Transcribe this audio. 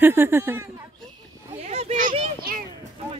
Yeah, baby.